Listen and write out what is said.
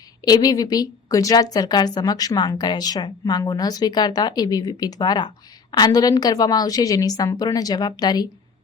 ABVP Gujarat સરકાર સમક્ષ માંગ કરે છે. માંગો ન સ્વીકારતા એબીવીપી દ્વારા આંદોલન કરવામાં આવશે, જેની સંપૂર્ણ જવાબદારી.